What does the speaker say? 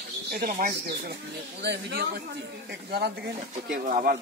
এই চলো মাইক দিও, চলো। কোথায় ভিডিও করছি? জলার দিকে। তোকে আবার।